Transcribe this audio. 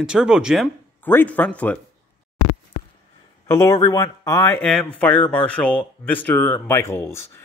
Turbo Jim, great front flip. Hello everyone, I am Fire Marshal Mr. Michaels.